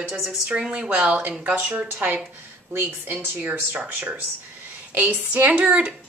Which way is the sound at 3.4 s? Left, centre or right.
Right.